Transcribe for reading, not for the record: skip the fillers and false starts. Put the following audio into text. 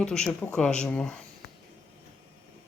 То ще покажемо.